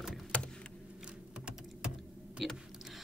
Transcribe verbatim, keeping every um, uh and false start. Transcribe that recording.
Yeah.